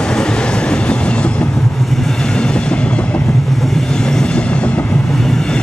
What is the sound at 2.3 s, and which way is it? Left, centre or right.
Train, left.